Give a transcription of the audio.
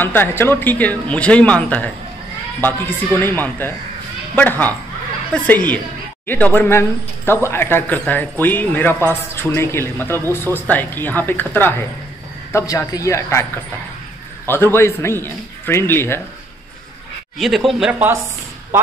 मानता है, चलो ठीक है, मुझे ही मानता है, बाकी किसी को नहीं मानता है, बट हाँ बस सही है। ये डॉबरमैन तब अटैक करता है कोई मेरा पास छूने के लिए, मतलब वो सोचता है कि यहाँ पे खतरा है, तब जाके ये अटैक करता है, अदरवाइज नहीं है, फ्रेंडली है। ये देखो मेरा पास।